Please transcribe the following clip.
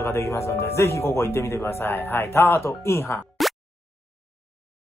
ができますので、ぜひここ行ってみてください。はい、タートインハン。